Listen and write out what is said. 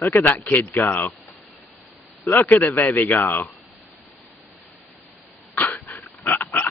Look at that kid go. Look at the baby go.